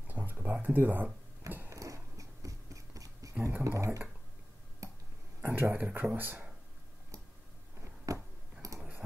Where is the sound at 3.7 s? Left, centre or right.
Right.